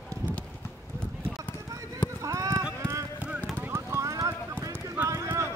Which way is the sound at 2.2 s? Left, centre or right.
Right.